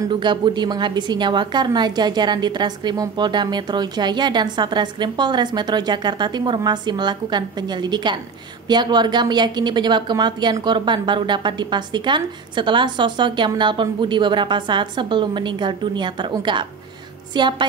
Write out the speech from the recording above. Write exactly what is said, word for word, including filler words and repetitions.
Menduga Budi menghabisi nyawa karena jajaran Ditreskrimum Polda Metro Jaya dan Satreskrim Polres Metro Jakarta Timur masih melakukan penyelidikan. Pihak keluarga meyakini penyebab kematian korban baru dapat dipastikan setelah sosok yang menelpon Budi beberapa saat sebelum meninggal dunia terungkap. Siapa